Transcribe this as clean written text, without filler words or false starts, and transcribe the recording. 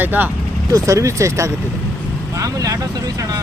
ಆಯಿತಾ? ಇದು ಸರ್ವಿಸ್ ಎಷ್ಟಾಗುತ್ತೆ ಇದು? ಮಾಮೂಲಿ ಆಟೋ ಸರ್ವಿಸ್ ಅಣ್ಣ.